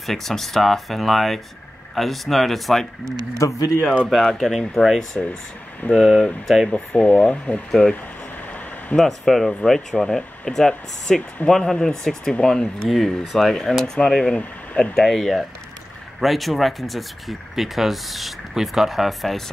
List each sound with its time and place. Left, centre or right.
0.0 s speech: centre
3.3 s speech: left
4.1 s speech: centre
8.9 s speech: centre